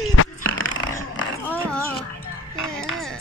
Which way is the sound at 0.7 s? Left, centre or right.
Centre.